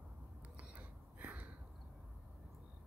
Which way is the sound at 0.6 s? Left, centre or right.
Right.